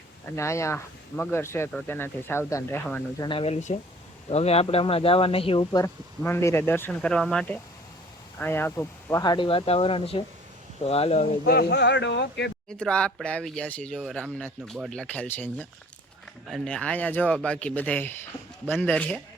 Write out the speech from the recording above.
અને અહીંયા મગર છે, તો તેનાથી સાવધાન રહેવાનું જણાવેલું છે. તો હવે આપણે હમણાં જવા નહીં ઉપર મંદિરે દર્શન કરવા માટે. અહીંયા આખું પહાડી વાતાવરણ છે. તો હાલો હવે જઈએ. મિત્રો, આપણે આવી ગયા છીએ. જો, રામનાથનું બોર્ડ લખેલ છે અહીંયા. અને અહીંયા જો બાકી બધે બંદર છે.